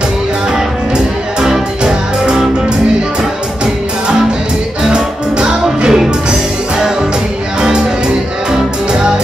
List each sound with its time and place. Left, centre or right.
1.4 s music: centre
4.8 s music: right